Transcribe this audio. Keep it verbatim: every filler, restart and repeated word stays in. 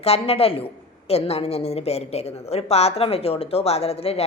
കന്നഡലു എന്നാണ് ഞാനിതിന് പേരിട്ടേക്കുന്നത്. ഒരു പാത്രം വെച്ച് കൊടുത്തു. പാത്രത്തിൽ.